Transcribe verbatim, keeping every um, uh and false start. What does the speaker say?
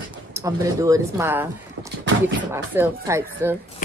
I'm gonna do it. It's my gift to myself type stuff.